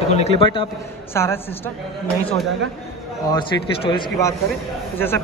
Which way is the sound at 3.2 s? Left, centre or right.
Centre.